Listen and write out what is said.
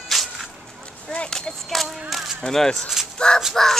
Look, it's going. Very nice. Papa!